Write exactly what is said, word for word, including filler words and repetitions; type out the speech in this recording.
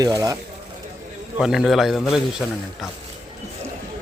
ఇవాళ పన్నెండు వేల ఐదు వందలు చూశాను నేను టాప్.